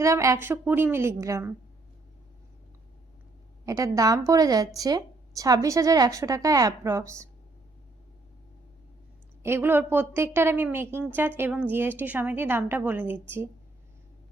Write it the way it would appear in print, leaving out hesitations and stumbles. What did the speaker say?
120 milligram. এটার দাম পড়ে যাচ্ছে 26,100 টাকা অ্যাপ্রক্স। এগুলোর প্রত্যেকটার আমি মেকিং চার্জ এবং জিএসটি সমেতই দামটা বলে দিচ্ছি।